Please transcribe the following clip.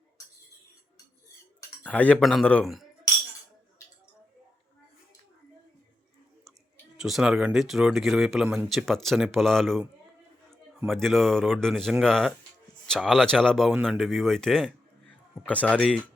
Hi చెప్పండి అందరూ. చూస్తున్నారు కండి, రోడ్డుకి ఇరువైపులా మంచి పచ్చని పొలాలు, మధ్యలో రోడ్డు. నిజంగా చాలా చాలా బాగుందండి వ్యూ అయితే. ఒక్కసారి.